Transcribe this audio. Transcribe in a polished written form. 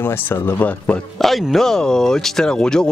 Maşallah bak bak. Ay no. İki tane koca.